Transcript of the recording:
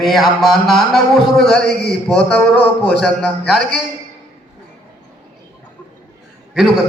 మీ అమ్మ నాన్న ఊసురు జరిగి పోతావురో పోషన్న. యాడికి? వెనుక.